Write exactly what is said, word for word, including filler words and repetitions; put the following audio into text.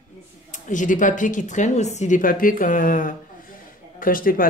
J'ai des papiers qui traînent aussi, des papiers quand, quand je n'étais pas.